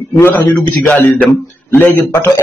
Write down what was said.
Ñoo tax ñu dugg ci gaal yi dem léegi bateau.